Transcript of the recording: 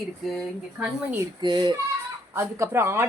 இருக்கு, இங்கே கண்மணி இருக்கு, அதுக்கப்புறம்.